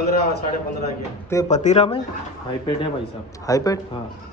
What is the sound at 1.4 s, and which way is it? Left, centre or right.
Speech, centre.